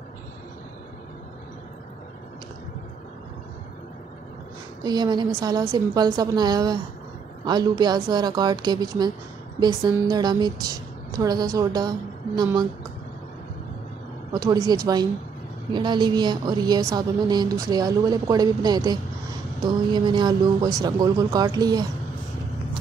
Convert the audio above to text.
तो ये मैंने मसाला सिंपल सा बनाया हुआ है, आलू प्याज वगैरह काट के बीच में बेसन, दड़ा मिर्च, थोड़ा सा सोडा, नमक और थोड़ी सी अजवाइन ये डाली हुई है। और ये साथ में मैंने दूसरे आलू वाले पकौड़े भी बनाए थे। तो ये मैंने आलूओं को इस तरह गोल गोल काट ली है।